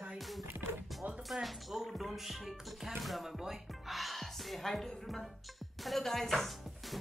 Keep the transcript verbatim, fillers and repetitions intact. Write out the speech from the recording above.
Hi to all the fans. Oh, don't shake the camera, my boy. Ah, say hi to everyone. Hello, guys.